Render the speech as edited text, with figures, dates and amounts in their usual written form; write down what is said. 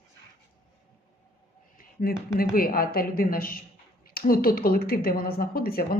Не ви, а та людина, ну, тот колектив, де вона знаходиться, вона.